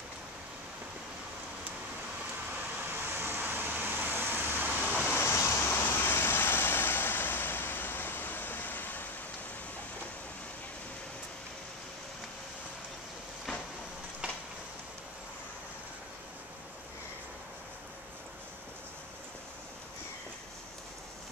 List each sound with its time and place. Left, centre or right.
2.5 s vehicle: right
5.2 s vehicle: left
14.2 s a sound: right